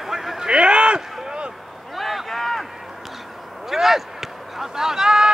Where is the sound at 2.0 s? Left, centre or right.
Centre.